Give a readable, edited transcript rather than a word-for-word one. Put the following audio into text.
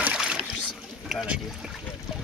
Bad idea.